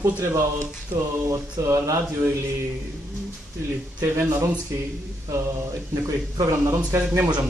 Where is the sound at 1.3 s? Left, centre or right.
Right.